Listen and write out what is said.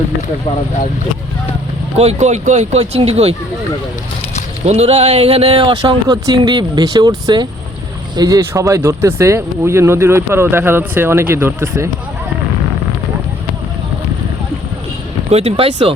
কই কই কই কই চিংড়ি কই? বন্ধুরা, এখানে অসংখ্য চিংড়ি ভেসে উঠছে। এই যে সবাই ধরতেছে, ওই যে নদীর ওই পারেও দেখা যাচ্ছে অনেকেই ধরতেছে। কই তুমি পাইছো?